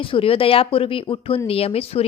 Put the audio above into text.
सूर्योदयापूर्वी उठून नियमित सूर्य.